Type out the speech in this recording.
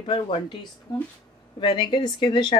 पर 1 teaspoon vinegar इसके अंदर।